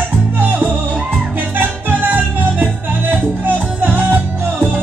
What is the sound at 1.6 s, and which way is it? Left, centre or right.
Music, right.